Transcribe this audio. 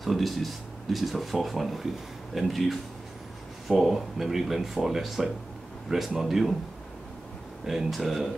So this is the fourth one, okay. MG4, mammary gland 4 left side breast nodule, and